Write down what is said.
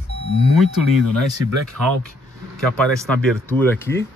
Muito lindo, né? Esse Black Hawk que aparece na abertura aqui.